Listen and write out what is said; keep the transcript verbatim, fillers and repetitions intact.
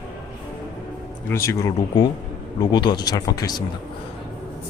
이런 식으로 로고, 로고도 아주 잘 박혀 있습니다.